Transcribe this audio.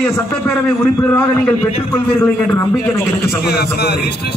சட்டப்பேரவை உறுப்பினராக நீங்கள் பெற்றுக் கொள்வீர்கள் என்ற நம்பிக்கை எனக்கு இருக்கு சகோதர சகோதரி.